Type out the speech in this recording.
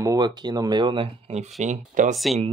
aqui no meu, né? Enfim. Então assim,